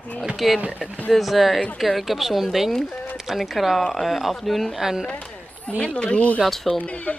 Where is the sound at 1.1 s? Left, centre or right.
Centre.